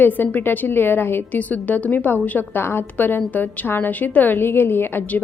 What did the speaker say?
बेसन पिठाची लेअर आहे ती सुद्धा तुम्ही पाहू शकता आतपर्यंत छान अशी तळली गेली आहे. अजिबात.